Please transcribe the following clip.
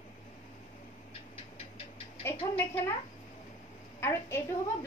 এইখন মেখেলা আৰু এইটো হ'ব।